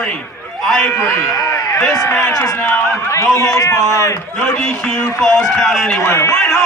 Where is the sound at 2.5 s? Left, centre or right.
Left.